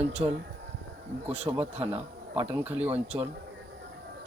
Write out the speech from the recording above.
অঞ্চল গোসাবা থানা, পাঠানখালী অঞ্চল।